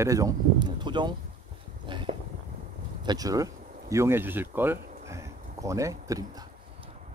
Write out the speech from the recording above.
재래종, 토종 대추를 이용해 주실 걸 권해 드립니다.